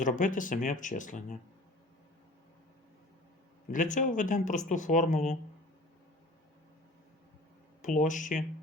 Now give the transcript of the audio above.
Зробити самі обчислення. Для цього введемо просту формулу площі.